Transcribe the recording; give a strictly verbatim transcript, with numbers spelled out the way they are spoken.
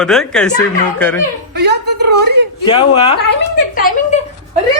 देख कैसे मुंह करे. या तो रो रही है. क्या हुआ? टाइमिंग दे, टाइमिंग दे. अरे.